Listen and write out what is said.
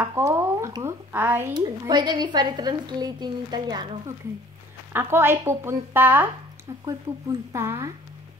Ako Ako? Ay Poi devi fare translate in italiano. Ok. Ako ay pupunta Ako ay pupunta.